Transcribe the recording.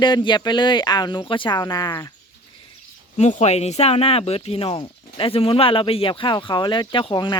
เดินเหยียบไปเลยอ้าวหนูก็ชาวนา หมูข่อยนี่เศร้าหน้าเบิดพี่น้องแต่สมมติว่าเราไปเหยียบข้าวเขาแล้วเจ้าของนา